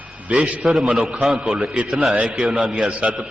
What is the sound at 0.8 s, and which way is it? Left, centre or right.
A man's voice, centre.